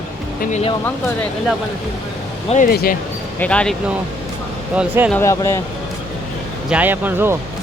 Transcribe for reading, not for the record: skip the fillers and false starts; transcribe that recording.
તમે લેવા માંગતો હોય તો ગલ્લા પણ મળી રહેશે. કંઈક આ રીતનો સ્ટોલ છે ને હવે આપણે જાય પણ જો.